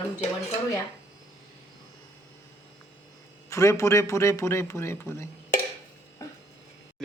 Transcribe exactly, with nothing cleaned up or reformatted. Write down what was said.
जेवण करूया. पुरे पुरे पुरे पुरे पुरे पुरे.